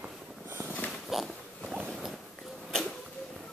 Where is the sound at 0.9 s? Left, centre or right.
Centre.